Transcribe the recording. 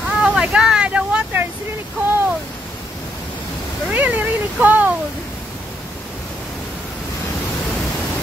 Oh my God, the water is really cold. Really, really cold.